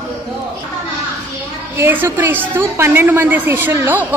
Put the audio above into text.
యేసుక్రీస్తు 12 మంది శిష్యుల్లో.